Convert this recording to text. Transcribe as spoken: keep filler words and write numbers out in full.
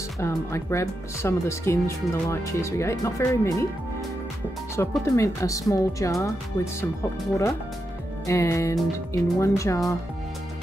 Um, I grabbed some of the skins from the lychees we ate, not very many. So I put them in a small jar with some hot water, and in one jar